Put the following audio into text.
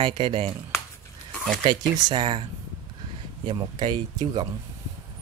Hai cây đèn, một cây chiếu xa và một cây chiếu rộng.